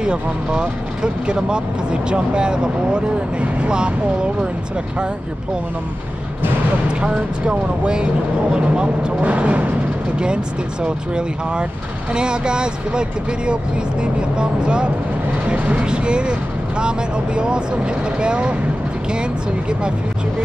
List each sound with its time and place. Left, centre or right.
0.0 s speech: right
6.9 s speech: right
14.4 s speech: right